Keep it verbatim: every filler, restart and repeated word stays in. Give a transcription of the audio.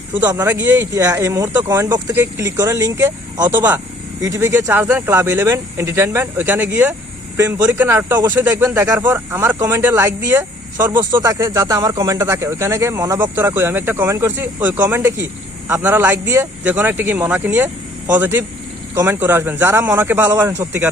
শুধু আপনারা গিয়ে এই- এই মুহূর্তে কমেন্ট বক্স থেকে ক্লিক করেন লিঙ্কে, অথবা ইউটিউবে গিয়ে চার্জ দেন club eleven entertainment, ওইখানে গিয়ে প্রেম পরীক্ষা নাটকটা অবশ্যই দেখবেন। দেখার পর আমার কমেন্টে লাইক দিয়ে সর্বোচ্চ থাকে যাতে আমার কমেন্টটা থাকে, ওইখানে গিয়ে মনা ভক্তরা কই আমি একটা কমেন্ট করছি, ওই কমেন্টে কি আপনারা লাইক দিয়ে যে কোনো একটা কি মনাকে নিয়ে পজিটিভ কমেন্ট করে আসবেন, যারা মনাকে ভালোবাসেন সত্যিকার।